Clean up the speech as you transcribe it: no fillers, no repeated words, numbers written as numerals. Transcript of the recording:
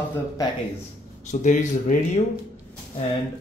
Of the package. So there is a radio and